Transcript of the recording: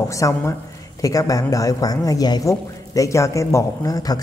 Xong á thì các bạn đợi khoảng vài phút để cho cái bột nó thật.